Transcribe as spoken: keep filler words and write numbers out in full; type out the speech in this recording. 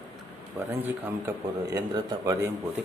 வரைஞ்சி காமிக்க போகிற இயந்திரத்தை வரையும் போது.